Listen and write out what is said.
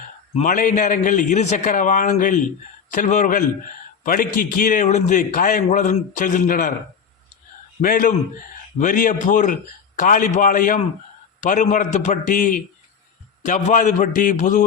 மழை நேரங்களில் இருசக்கர வாகனங்களில் செல்பவர்கள் வழுக்கி கீழே விழுந்து காயங்களுடன் செல்கின்றனர். மேலும் வெரியப்பூர், காளிபாளையம், பருமரத்துப்பட்டி, ஜவ்வாதுப்பட்டி, புது.